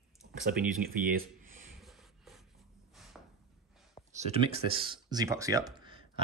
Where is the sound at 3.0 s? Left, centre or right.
Centre.